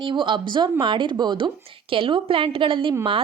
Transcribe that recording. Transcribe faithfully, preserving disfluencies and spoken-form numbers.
ನೀವು ಅಬ್ಸರ್ವ್ ಮಾಡಿರ್ಬೋದು, ಕೆಲವು ಪ್ಲ್ಯಾಂಟ್ಗಳಲ್ಲಿ ಮಾತ್ರ.